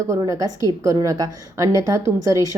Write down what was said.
करू नका, स्किप करू नका, अन्यथा तुमचं रेशन.